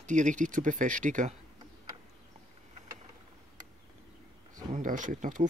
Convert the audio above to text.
Die richtig zu befestigen. So, und da steht noch drauf.